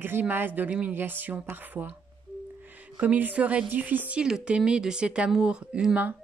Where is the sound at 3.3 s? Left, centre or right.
Right.